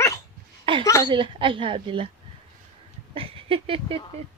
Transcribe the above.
Alhamdulillah, Alhamdulillah.